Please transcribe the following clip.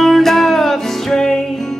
Up straight.